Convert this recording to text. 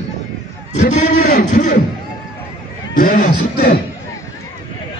تفضل مولانا، تفضل. يلا تفضل.